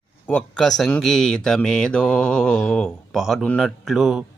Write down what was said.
ఒక్క సంగీతమేదో పాడునట్లు.